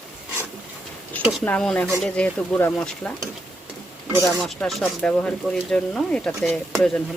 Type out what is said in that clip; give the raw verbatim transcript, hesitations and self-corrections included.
শুকনা মনে হলে, যেহেতু গুঁড়া মশলা, গুঁড়া মশলা সব ব্যবহার করির জন্য এটাতে প্রয়োজন হলে।